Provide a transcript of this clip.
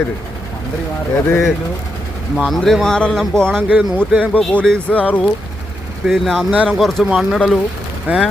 ഏത് മന്ത്രിമാരെല്ലാം പോകണമെങ്കിൽ 150 പോലീസുകാരും പിന്നെ അന്നേരം കുറച്ച് മണ്ണിടലും.